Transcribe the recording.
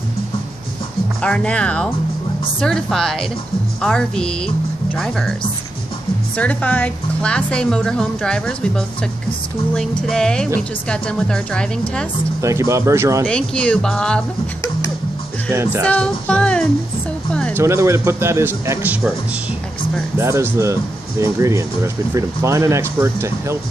Are now certified RV drivers. Certified Class A motorhome drivers. We both took schooling today. We just got done with our driving test. Thank you, Bob Bergeron. Thank you, Bob. It's fantastic. So fun. So fun. So another way to put that is experts. Experts. That is the ingredient to the recipe to freedom. Find an expert to help